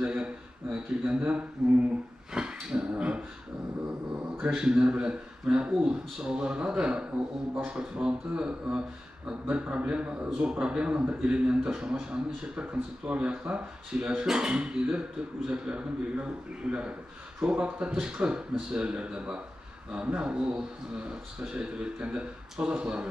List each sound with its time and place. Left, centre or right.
0.0 s speech: centre
2.3 s dog: centre
4.6 s a man's voice: centre
17.4 s a man's voice: right